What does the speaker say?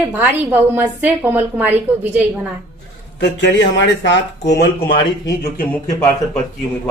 भारी बहुमत से कोमल कुमारी को विजयी बनाएं। तो चलिए, हमारे साथ कोमल कुमारी थी जो कि मुख्य पार्षद पद की उम्मीदवार।